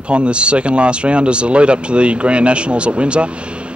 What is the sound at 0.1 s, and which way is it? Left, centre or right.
Speech, centre.